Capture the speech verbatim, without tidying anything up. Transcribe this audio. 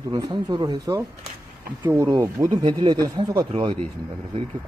산소를 해서 이쪽으로 모든 ventilator는 산소가 들어가게 되어 있습니다. 그래서 이렇게.